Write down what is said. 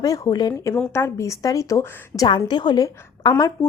হলেন এবং তার বিস্তারিত জানতে হলে আমার।